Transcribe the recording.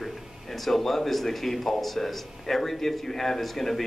And so love is the key, Paul says. Every gift you have is going to be